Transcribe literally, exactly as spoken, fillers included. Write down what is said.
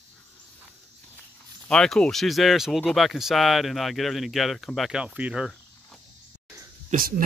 All right, cool. She's there, so we'll go back inside and uh, get everything together, come back out and feed her. This